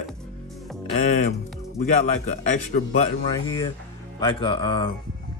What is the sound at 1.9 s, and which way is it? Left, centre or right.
A man's voice, left.